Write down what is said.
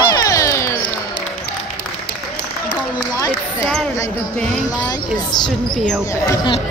I don't like It's Saturday. The bank shouldn't be open.